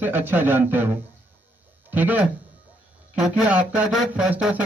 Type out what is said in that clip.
अच्छा जानते हो, ठीक है, क्योंकि आपका जो फर्स्ट और।